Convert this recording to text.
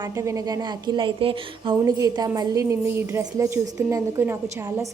మాట వినగానే అఖిల్ అయితే అవును గీత, మళ్ళీ నిన్ను ఈ డ్రెస్లో చూస్తున్నందుకు నాకు చాలా.